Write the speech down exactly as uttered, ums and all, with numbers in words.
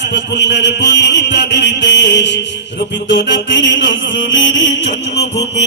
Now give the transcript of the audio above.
আশফাকুল্লার বলিদানের দেশ, রবীন্দ্রনাথের নজরুলের জন্মভূমি।